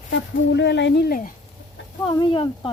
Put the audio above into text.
ตะปูหรืออะไรนี่แหละ พ่อไม่ยอมต่อย